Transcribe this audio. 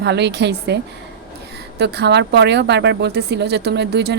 ভালোই খাইছে। তো খাওয়ার পরেও বারবার বলতেছিল যে তোমরা দুইজন।